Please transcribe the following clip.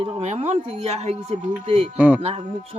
এরকম এমন ইয়া হয়ে গেছে ঢুলতে, নাক মুখ।